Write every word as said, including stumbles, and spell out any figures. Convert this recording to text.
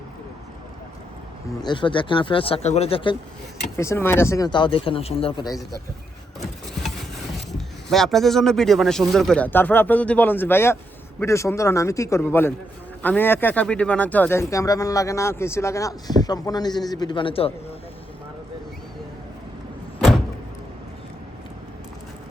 হুম, এরপর দেখেন আপনারা চাকাগুলো দেখেন, পেছনে মায়ের আছে কিনা তাও দেখেন না সুন্দর করে। এই যে দেখেন ভাই, আপনাদের জন্য ভিডিও বানাই সুন্দর করে। তারপর আপনারা যদি বলেন যে ভাইয়া ভিডিও সুন্দর হয় না, আমি কী করবো বলেন? আমি একা একা ভিডিও বানাতে হয়, দেখেন ক্যামেরাম্যান লাগে না, কিছু লাগে না, সম্পূর্ণ নিজে নিজে ভিডিও বানাতে হয়।